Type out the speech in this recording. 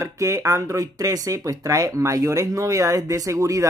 Que Android 13 pues trae mayores novedades de seguridad.